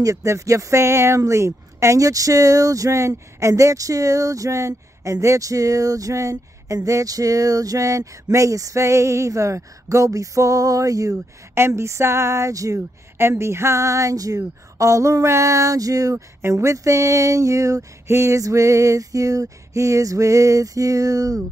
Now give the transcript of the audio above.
Your family and your children and their children and their children and their children. May his favor go before you and beside you and behind you, all around you and within you. He is with you. He is with you.